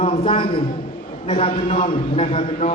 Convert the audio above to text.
น้องสร้างนี่นะครับพี่น้องนะครับพี่น้อง